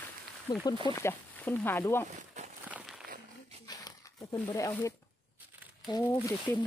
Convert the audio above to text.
เบิ่งเพิ่นขุดจ้ะ เพิ่นหาด้วง แต่เพิ่นบ่ได้เอาเห็ด โอ้ เด็กเต็ม